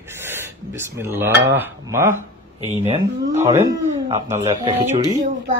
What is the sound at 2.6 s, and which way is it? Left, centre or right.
Speech, right.